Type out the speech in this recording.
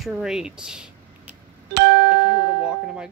Straight. If you were to walk into my